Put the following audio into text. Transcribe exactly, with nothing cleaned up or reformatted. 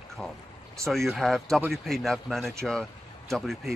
Com. So you have W P Nav Manager, W P.